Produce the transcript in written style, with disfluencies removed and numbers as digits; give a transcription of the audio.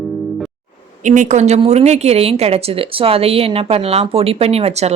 இன்னைக்கு கொஞ்சம் முருங்கைக்கீரையும் கிடச்சிது. ஸோ அதையும் என்ன பண்ணலாம், பொடி பண்ணி வச்சிடலாம்.